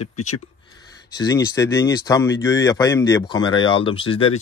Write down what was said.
Biçip sizin istediğiniz tam videoyu yapayım diye bu kamerayı aldım. Sizler